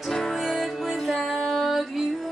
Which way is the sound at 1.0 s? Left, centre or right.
Centre.